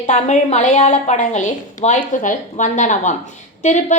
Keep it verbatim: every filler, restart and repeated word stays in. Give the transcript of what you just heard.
தமிழ், மலையாள படங்களில் வாய்ப்புகள் வந்தனவாம். திருப்ப.